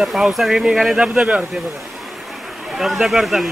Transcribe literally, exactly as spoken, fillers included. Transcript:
पावसात हे निघाले धबधब्यावरती. बघा, धबधब्यावर चालले.